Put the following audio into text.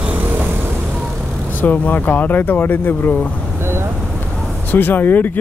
So మనకు order అయితే పడింది బ్రో. చూసిన 7.